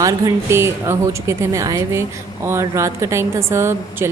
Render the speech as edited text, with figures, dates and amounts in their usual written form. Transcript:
4 घंटे हो चुके थे हमें आए हुए और रात का टाइम था, सब चले।